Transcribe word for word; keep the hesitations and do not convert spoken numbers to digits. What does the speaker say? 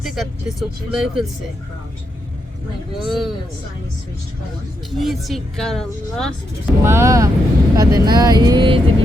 কাঁদতে চোখ ফুলাই ফেলছে। কি চিৎকার আল্লাহ! মা কাঁদে না, এই যে।